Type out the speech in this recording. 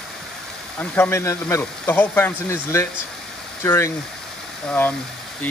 And come in at the middle. The whole fountain is lit during the